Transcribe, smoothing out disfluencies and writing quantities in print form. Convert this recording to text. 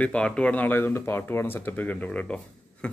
ഈ പാട്ട് പാടുന്ന ആളായതുകൊണ്ട് പാട്ട് പാടുന്ന സെറ്റപ്പ് ഒക്കെ ഉണ്ട് ഇവിടെ കേട്ടോ.